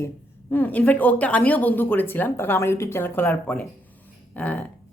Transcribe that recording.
In fact ওকে আমিও বন্ধু করেছিলাম তখন আমার ইউটিউব চ্যানেল খোলার পরে।